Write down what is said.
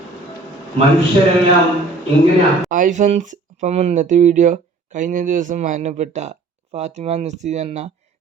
മനുഷ്യരെല്ലാം ഇങ്ങനെ. Hi friends, അപ്പം ഇന്നത്തെ വീഡിയോ കഴിഞ്ഞ ദിവസം മരണപ്പെട്ട ഫാത്തിമ നസീർ എന്ന.